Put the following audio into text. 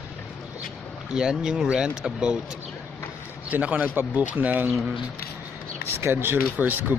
Yan yung rent a boat. Diyan ako nagpa-book ng schedule for scuba.